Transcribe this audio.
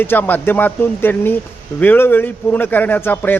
च्या माध्यमातून त्यांनी वेळोवेळी पूर्ण करण्याचा प्रयत्न.